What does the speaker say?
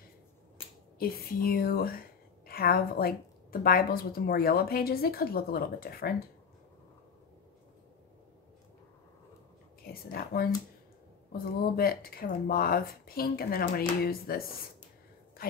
If you have like the Bibles with the more yellow pages, it could look a little bit different. Okay, so that one was a little bit kind of a mauve pink, and then I'm going to use this kind